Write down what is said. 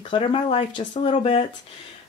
Clutter my life just a little bit.